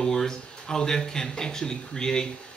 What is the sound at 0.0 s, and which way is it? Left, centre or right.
A man's voice, centre.